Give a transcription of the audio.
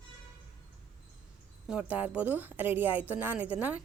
ನೋಡ್ತಾ ಇರ್ಬೋದು, ರೆಡಿ ಆಯಿತು. ನಾನು ಇದನ್ನು.